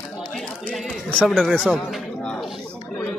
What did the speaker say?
सब डर रहे सब।